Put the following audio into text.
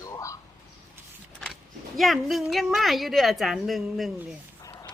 ย่านหนึ่งยังมาอยู่เด้ออาจารย์ 11 เนี่ย